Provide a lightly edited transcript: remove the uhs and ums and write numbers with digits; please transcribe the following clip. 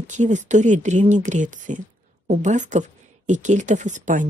В истории Древней Греции, у басков и кельтов Испании.